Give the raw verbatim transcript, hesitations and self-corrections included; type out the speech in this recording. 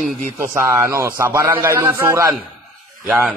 Dito sa ano, sa Barangay Lunsuran. Yan.